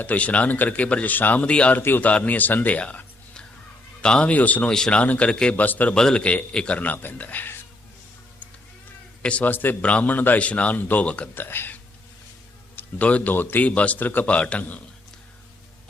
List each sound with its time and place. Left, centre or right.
0.0 s speech: left
1.5 s speech: centre
1.7 s speech: left
4.7 s speech: centre
5.5 s speech: left
5.9 s speech: centre; by 7.6 s left
9.2 s speech: left
9.5 s speech: left
9.8 s speech: left
11.3 s speech: left
12.7 s a man's voice: left
13.7 s speech: left